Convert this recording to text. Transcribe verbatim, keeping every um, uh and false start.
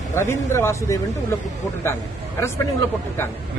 ரவீந்திர வாசுதேவன் உள்ள போட்டிருக்காங்க, அரெஸ்ட் பண்ணி உள்ள போட்டிருக்காங்க.